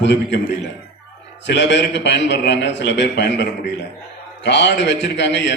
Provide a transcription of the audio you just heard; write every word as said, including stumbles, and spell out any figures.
புதுப்பிக்க முடியல. சில பேருக்கு பயன்படுறாங்க, சில பேர் பயன்பெற முடியல. கார்டு வச்சிருக்காங்க.